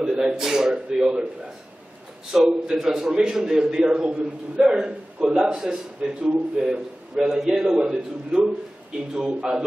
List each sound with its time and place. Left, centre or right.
0.0 s a man's voice: centre
2.3 s a man's voice: centre
7.8 s a man's voice: right